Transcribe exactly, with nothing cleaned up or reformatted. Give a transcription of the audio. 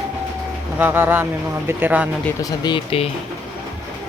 Nakakarami mga veterano dito sa D T.